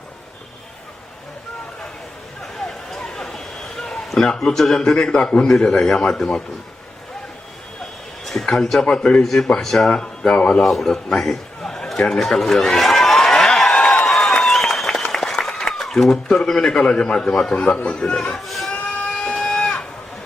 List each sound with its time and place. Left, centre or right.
2.4 s a sound: centre
5.7 s a man's voice: centre
8.2 s a sound: centre
8.4 s a man's voice: centre
9.2 s a man's voice: centre
9.9 s speech: centre
10.6 s speech: centre
11.2 s a sound: centre
14.4 s applause: centre
16.4 s a man's voice: centre
18.3 s speech: centre
18.7 s a sound: left